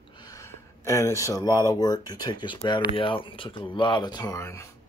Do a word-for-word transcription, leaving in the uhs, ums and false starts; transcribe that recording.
And it's a lot of work to take this battery out. It took a lot of time.